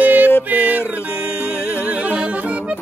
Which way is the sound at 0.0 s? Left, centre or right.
Right.